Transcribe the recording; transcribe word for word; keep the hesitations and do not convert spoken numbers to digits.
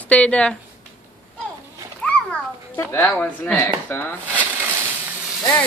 Stay there. That one's next, huh? There.